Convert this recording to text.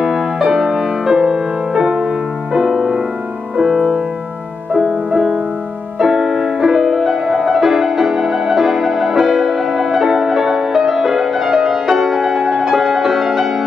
(no speech)